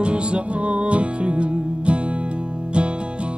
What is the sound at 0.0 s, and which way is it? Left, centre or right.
Music, right.